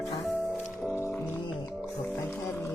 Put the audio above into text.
นะคะ นี่กดไปแค่นี้